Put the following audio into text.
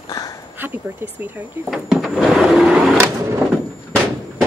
Happy birthday, sweetheart.